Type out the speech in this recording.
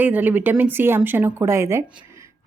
ಇದರಲ್ಲಿ vitamin C ಅಂಶನೂ ಕೂಡ ಇದೆ.